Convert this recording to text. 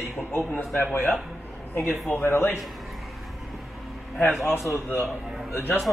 You can open this bad boy up and get full ventilation. It has also the adjustment.